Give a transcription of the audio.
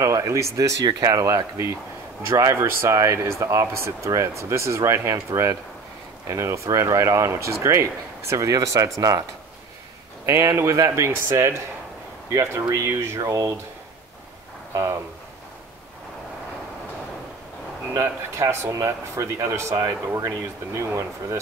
At least this year Cadillac, the driver's side is the opposite thread. So this is right-hand thread, and it'll thread right on, which is great, except for the other side's not. And with that being said, you have to reuse your old nut, castle nut for the other side, but we're going to use the new one for this.